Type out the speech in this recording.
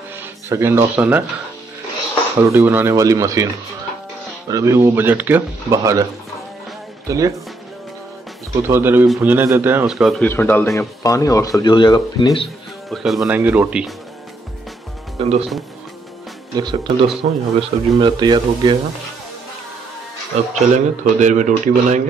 Second option है रोटी बनाने वाली मशीन, और अभी वो बजट के बाहर है। चलिए इसको थोड़ा देर अभी भूनने देते हैं, उसके बाद फिर इसमें डाल देंगे पानी और सब्जी हो जाएगा फिनिश। उसके बाद बनाएंगे रोटी। दोस्तों देख सकते हैं दोस्तों, यहाँ पे सब्जी मेरा तैयार हो गया है। अब चलेंगे थोड़ी देर में रोटी बनाएंगे।